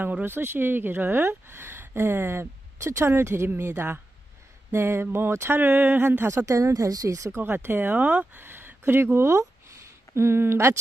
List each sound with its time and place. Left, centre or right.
0.0 s speech: right
7.3 s speech: right